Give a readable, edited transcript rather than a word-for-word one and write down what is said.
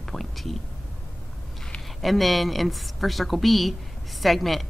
Point T. And then for circle B, segment